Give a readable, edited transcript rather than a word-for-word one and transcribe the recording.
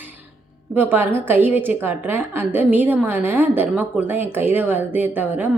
இப்போ பாருங்கள், கை வச்சு காட்டுறேன். அந்த மீதமான தர்மாக்கோல் தான் என் கையில் வருதே தவிர.